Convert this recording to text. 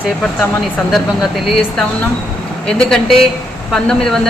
చేపడతామని ఈ సందర్భంగా తెలియజేస్తూ ఉన్నాం. ఎందుకంటే 1900.